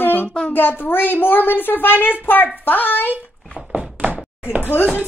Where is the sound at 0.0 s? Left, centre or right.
Left.